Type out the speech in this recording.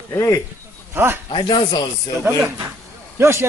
Ej, Ha? Aj nazad se obrni. Još.